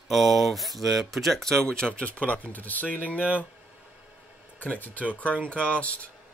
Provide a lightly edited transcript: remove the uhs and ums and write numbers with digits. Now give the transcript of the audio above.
Of the projector, which I've just put up into the ceiling now, connected to a Chromecast.